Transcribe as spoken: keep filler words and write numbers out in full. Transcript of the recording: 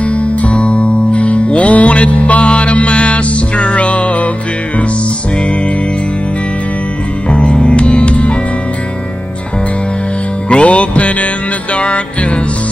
Wanted by the master of this sea, groping in the darkness.